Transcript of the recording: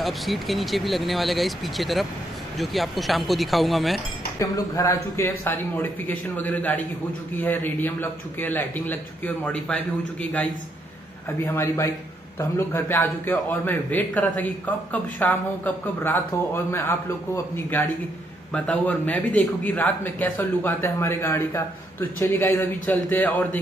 अब सीट के नीचे भी लगने वाले गाइस पीछे तरफ, जो कि आपको शाम को दिखाऊंगा मैं। हम लोग घर आ चुके हैं, सारी मॉडिफिकेशन वगैरह गाड़ी की हो चुकी है, रेडियम लग चुके हैं, लाइटिंग लग चुकी है और मॉडिफाई भी हो चुकी है गाइस अभी हमारी बाइक। तो हम लोग घर पे आ चुके हैं और मैं वेट कर रहा था कि कब कब शाम हो, कब कब रात हो और मैं आप लोग को अपनी गाड़ी की बताऊँ और मैं भी देखूँ कि रात में कैसा लुक आता है हमारे गाड़ी का। तो चलिए गाइस अभी चलते हैं और।